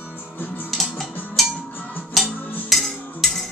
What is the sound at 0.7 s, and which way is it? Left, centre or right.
Music, centre.